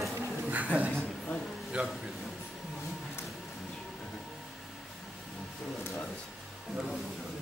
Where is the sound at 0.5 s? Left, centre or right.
Right.